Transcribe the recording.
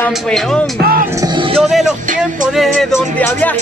Campeón. Yo de los tiempos desde donde había.